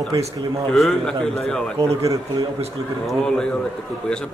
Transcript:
Opiskeli mahdollisesti. Kyllä, joo. Koulukirjat tuli, opiskelukirjat tuli. Oli, että Kupiaisen.